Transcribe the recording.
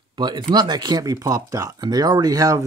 But it's nothing that can't be popped out. And they already have